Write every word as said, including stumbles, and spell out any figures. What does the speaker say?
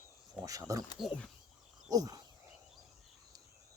অসাধারণ। ও ও।